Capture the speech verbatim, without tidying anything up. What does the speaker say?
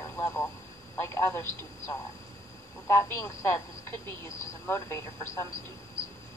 Level like other students are. With that being said, this could be used as a motivator for some students.